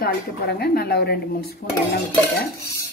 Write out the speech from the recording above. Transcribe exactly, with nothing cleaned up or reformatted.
தாளிக்க போகிறேங்க. நல்லா ஒரு ரெண்டு மூணு ஸ்பூன் எண்ணெய் ஊற்றிட்டேன்.